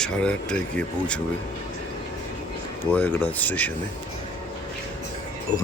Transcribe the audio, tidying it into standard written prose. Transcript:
8:30টায় গিয়ে পৌঁছবে প্রয়াগরাজ স্টেশনে।